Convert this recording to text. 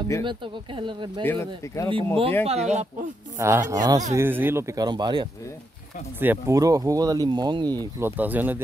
A mí me tocó que se le remedio de limón para la ponzoña. Ajá, sí, lo picaron varias. Sí, es puro jugo de limón y flotaciones de